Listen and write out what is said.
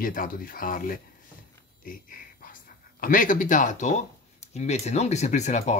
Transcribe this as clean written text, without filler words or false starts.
Vietato di farle. E basta. A me è capitato, invece, non che si aprisse la porta,